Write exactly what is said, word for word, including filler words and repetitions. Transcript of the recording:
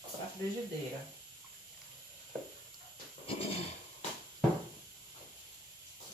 Pra frigideira.